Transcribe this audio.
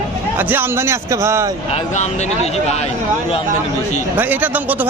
আর যে আমদানি আজকে ভাই? আজকে আমদানি বেশি ভাই, গরু আমদানি বেশি। ভাই, এটার দাম কত?